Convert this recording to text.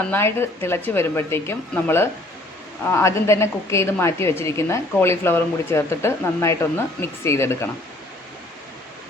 നന്നായിട്ട് തിളച്ച് വരുമ്പോഴത്തേക്കും നമ്മൾ ആദ്യം തന്നെ കുക്ക് ചെയ്ത് മാറ്റി വെച്ചിരിക്കുന്ന കോളിഫ്ലവറും കൂടി ചേർത്തിട്ട് നന്നായിട്ടൊന്ന് മിക്സ് ചെയ്തെടുക്കണം.